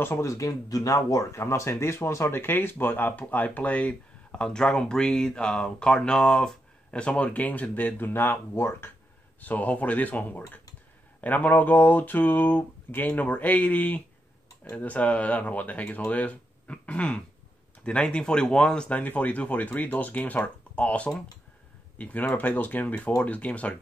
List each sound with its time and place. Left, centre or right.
0.2 s speech: left
1.1 s speech: left
4.4 s speech: centre
7.3 s speech: left
9.4 s speech: left; by 18.9 s centre
18.9 s speech: left